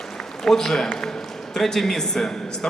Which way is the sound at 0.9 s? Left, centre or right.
Centre.